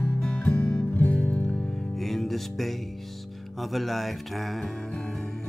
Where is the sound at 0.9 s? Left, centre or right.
Left.